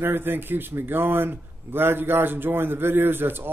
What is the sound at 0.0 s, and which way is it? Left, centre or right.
Speech, right.